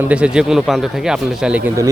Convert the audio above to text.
দেশের যে কোনো প্রান্ত থেকে আপনারা চাইলে কিন্তু।